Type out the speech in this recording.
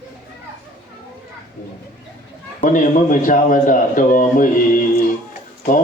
အဃိန့ၣ် မုၢ်မဆါဝဲဒၣ်တဂီၤမုၢ်အံၤ ကိ